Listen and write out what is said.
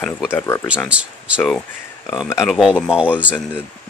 Kind of what that represents. So out of all the malas and the